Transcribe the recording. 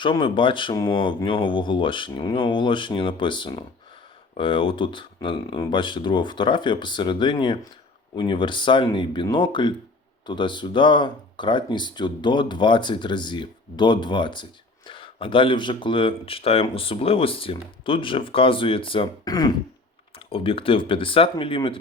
Що ми бачимо в нього в оголошенні? У нього в оголошенні написано, отут, бачите, друга фотографія посередині, універсальний бінокль туди-сюди, кратністю до 20 разів. До 20. А далі вже, коли читаємо особливості, тут вже вказується об'єктив 50 мм.